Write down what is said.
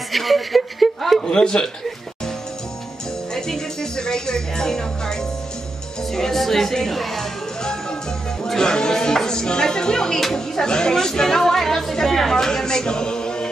What is it? I think it's just the regular casino cards. Seriously? And I said, we don't need cookies at the station. She said, no, I have to step here. I'm already gonna make them.